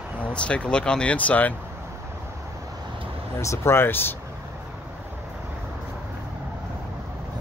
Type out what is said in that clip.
Now let's take a look on the inside. There's the price.